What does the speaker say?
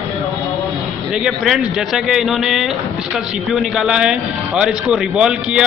देखिए फ्रेंड्स, जैसा कि इन्होंने इसका CPU निकाला है और इसको रिवॉल्व किया।